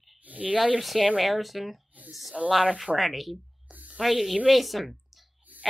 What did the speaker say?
You gotta give Sam Harrison a lot of credit. He made some